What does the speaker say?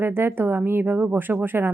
দেয়। তো আমি এইভাবে বসে বসে।